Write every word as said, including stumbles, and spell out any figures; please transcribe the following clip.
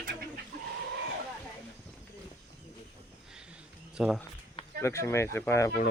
चला, लक्ष्मी आईच्या पाया पडू.